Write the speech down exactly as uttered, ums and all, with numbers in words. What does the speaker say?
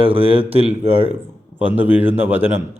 ഹൃദയത്തിൽ വന്നു വീഴുന്ന വചനം.